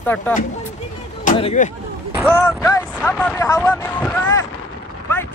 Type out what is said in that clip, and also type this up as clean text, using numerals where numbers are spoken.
Tata. तो guys, हम अभी हवा में उड़ रहे हैं। बाइक।